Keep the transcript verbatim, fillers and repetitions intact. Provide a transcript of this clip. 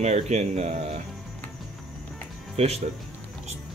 American uh, fish that just